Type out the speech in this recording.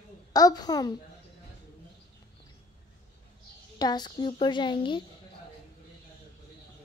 अब हम task view पर जाएंगे।